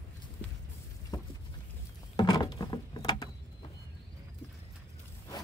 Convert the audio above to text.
(no speech)